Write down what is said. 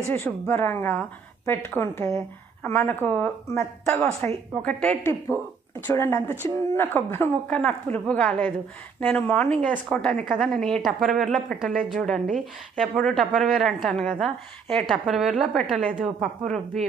శుభ్రంగా పెట్టుకుంటే మనకు మెత్తగా వస్తాయి. ఒకటే టిప్పు చూడండి, అంత చిన్న కొబ్బరి ముక్క నాకు పులుపు కాలేదు. నేను మార్నింగ్ వేసుకోవటానికి కదా, నేను ఏ టప్పర్వేర్లో పెట్టలేదు చూడండి. ఎప్పుడు టప్పర్వేర్ అంటాను కదా, ఏ టప్పర్వేర్లో పెట్టలేదు. పప్పు రుబ్బి.